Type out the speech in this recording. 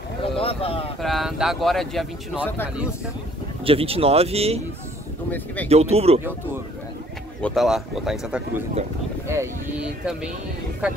Pra andar agora dia 29 na lista. Dia 29 do mês que vem. De outubro? De outubro, é. Vou estar lá, vou estar em Santa Cruz então. É, e também o